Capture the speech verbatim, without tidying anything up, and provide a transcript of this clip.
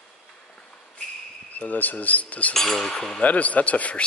So this is this is really cool. That is that's a for